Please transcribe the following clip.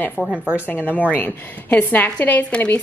It for him first thing in the morning. His snack today is going to be